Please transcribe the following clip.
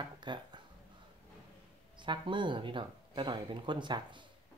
ก็ซักมือพี่น้อง ตาหน่อยเป็นคนซัก